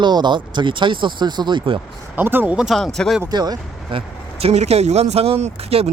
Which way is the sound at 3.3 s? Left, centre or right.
Right.